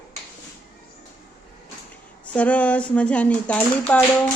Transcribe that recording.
સરસ મજાની તાલી પાડો.